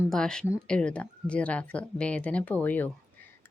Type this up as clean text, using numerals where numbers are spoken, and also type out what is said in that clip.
സംഭാഷണം എഴുതാം. ജിറാഫ്: വേദന പോയോ?